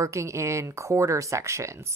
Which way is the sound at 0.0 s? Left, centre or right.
Right.